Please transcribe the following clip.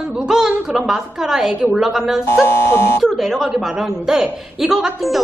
무거운 그런 마스카라 액이 올라가면 쓱 더 밑으로 내려가기 마련인데 이거 같은 경우.